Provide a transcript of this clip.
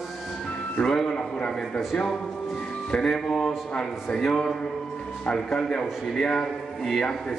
Luego la juramentación tenemos al señor alcalde auxiliar y antes.